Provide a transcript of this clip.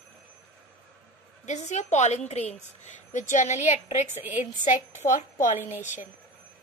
This is your pollen grains, which generally attracts insect for pollination.